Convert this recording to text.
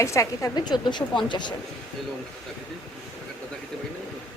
প্রাইসটা একই থাকবে 1450-এ। এই লোনটা দেখাইতে, টাকাটা দেখাইতে পারি নাই।